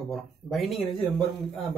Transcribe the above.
போகிறோம். Binding energy ரொம்ப ரொம்ப.